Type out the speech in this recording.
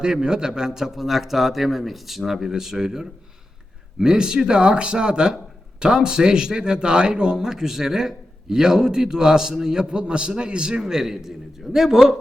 Demiyor da ben tapınak dağı dememek için habire söylüyorum. Mescid-i Aksa'da tam secde de dahil olmak üzere Yahudi duasının yapılmasına izin verildiğini diyor. Ne bu?